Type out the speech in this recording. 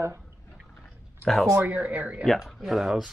The house. Foyer area. Yeah, for the house.